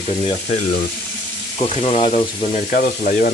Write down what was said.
Pretendía hacerlo. Cogen una lata de un supermercado, se la llevan.